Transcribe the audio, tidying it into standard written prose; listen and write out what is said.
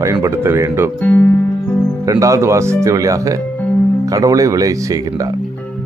பயன்படுத்த வேண்டும். இரண்டாவது வாசகத்தின் வழியாக கடவுளை விளைய செய்கின்றார்.